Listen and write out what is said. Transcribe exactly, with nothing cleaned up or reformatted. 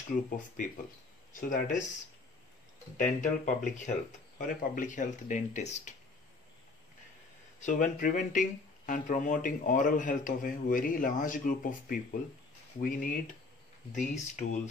Group of people. So that is dental public health or a public health dentist. So when preventing and promoting oral health of a very large group of people, we need these tools.